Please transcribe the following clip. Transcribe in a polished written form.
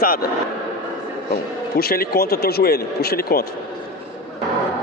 Então, puxa ele contra o teu joelho, puxa ele contra.